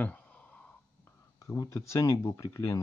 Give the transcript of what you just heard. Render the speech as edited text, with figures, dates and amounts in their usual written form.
Как будто ценник был приклеен.